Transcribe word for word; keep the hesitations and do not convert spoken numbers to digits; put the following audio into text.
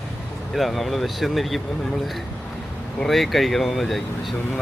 ഇതാണ് നമ്മൾ വിശന്നിരിക്കുമ്പോൾ നമ്മൾ കുറേ കഴിക്കണമെന്ന് വിചാരിക്കും, പക്ഷെ ഒന്നും.